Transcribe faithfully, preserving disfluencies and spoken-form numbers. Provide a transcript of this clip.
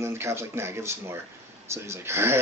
then the cop's like, nah, give us some more. So he's like, all right.